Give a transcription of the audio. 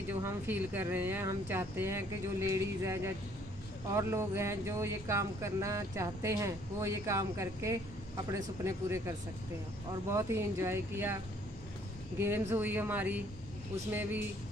जो हम फील कर रहे हैं, हम चाहते हैं कि जो लेडीज़ हैं या और लोग हैं जो ये काम करना चाहते हैं, वो ये काम करके अपने सपने पूरे कर सकते हैं। और बहुत ही इंजॉय किया। गेम्स हुई हमारी, उसमें भी।